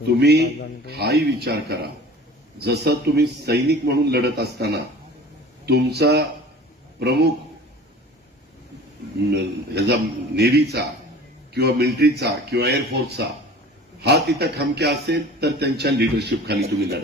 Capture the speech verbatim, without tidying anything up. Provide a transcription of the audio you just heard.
तुम्ही हाही विचार करा, जसं तुम्ही सैनिक म्हणून लढत असताना तुमचा प्रमुख म, ह्याचा नेव्हीचा किंवा मिलिटरीचा किंवा एअरफोर्सचा हा तिथं खमक्या असेल तर त्यांच्या लिडरशिप खाली तुम्ही लढता.